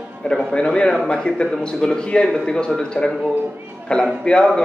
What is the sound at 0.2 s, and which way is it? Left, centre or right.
A man's voice, centre.